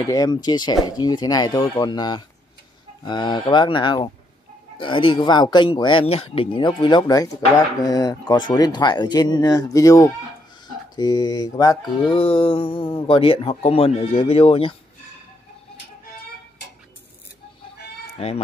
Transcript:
Thì em chia sẻ như thế này thôi, còn các bác nào thì cứ vào kênh của em nhé, Đỉnh Inox Vlog đấy, thì các bác có số điện thoại ở trên video thì các bác cứ gọi điện hoặc comment ở dưới video nhé. Đấy,